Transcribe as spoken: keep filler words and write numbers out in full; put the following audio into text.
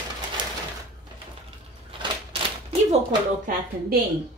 E vou colocar também.